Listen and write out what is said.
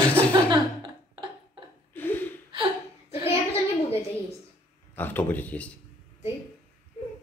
Только я потом не буду это есть. А кто будет есть? Ты?